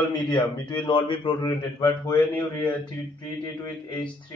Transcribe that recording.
Medium, it will not be protonated, but when you treat it with H3